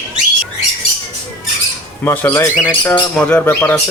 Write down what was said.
মাশাআল্লাহ, এখানে একটা মজার ব্যাপার আছে।